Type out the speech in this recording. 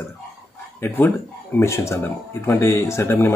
Atwood machines అంటాము. ఇటువంటి సెటప్ని.